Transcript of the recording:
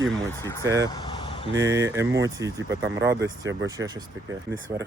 Емоції. Це не емоції, типу там радості або ще щось таке, не сверх.